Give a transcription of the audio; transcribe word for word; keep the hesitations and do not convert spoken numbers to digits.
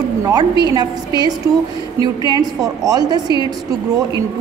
Not be enough space to nutrients for all the seeds to grow into.